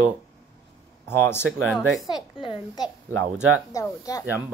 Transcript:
喝適量的適量的流質流質飲品。